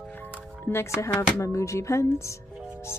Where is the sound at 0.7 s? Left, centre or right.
Left.